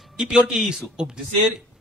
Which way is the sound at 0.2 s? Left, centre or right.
Centre.